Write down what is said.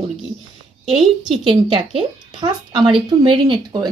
মুরগি। এই চিকেনটাকে ফার্স্ট আমার একটু মেরিনেট করে।